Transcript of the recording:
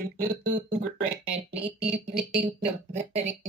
grand evening, depending